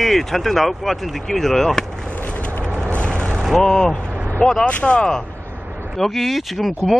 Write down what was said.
잔뜩 나올 것 같은 느낌이 들어요. 와, 나왔다. 여기 지금 구멍.